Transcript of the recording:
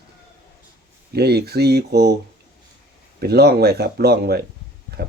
เหลืออีก4โค เป็นร่องไว้ครับร่องไว้ครับ